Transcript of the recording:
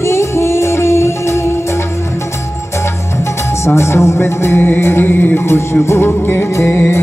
सांसों में तेरी खुशबू के।